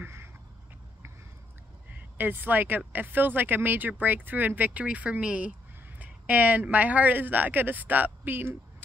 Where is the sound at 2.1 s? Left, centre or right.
Right.